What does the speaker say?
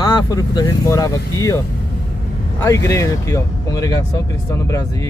Semáforo, quando a gente morava aqui, ó. A igreja aqui, ó. Congregação Cristã no Brasil.